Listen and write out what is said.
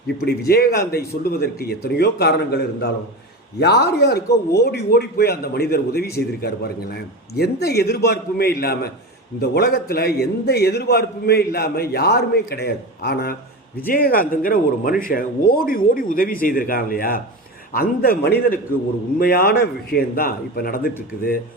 இப்படி விஜயகாந்தை சொல்லுவதற்கு எத்தனையோ காரணங்கள் இருந்தாலும் யார் யாருக்கோ ஓடி ஓடி போய் அந்த மனிதர் உதவி செய்திருக்காரு பாருங்களேன். எந்த எதிர்பார்ப்புமே இல்லாமல், இந்த உலகத்தில் எந்த எதிர்பார்ப்புமே இல்லாமல் யாருமே கிடையாது. ஆனால் விஜயகாந்துங்கிற ஒரு மனுஷன் ஓடி ஓடி உதவி செய்திருக்கான் இல்லையா, அந்த மனிதனுக்கு ஒரு உண்மையான விஷயந்தான் இப்போ நடந்துட்டு இருக்குது.